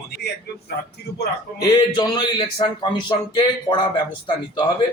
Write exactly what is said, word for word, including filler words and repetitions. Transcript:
একজন প্রার্থীর উপর আক্রমণ। এর জন্য ইলেকশন কমিশনকে কড়া ব্যবস্থা নিতে হবে।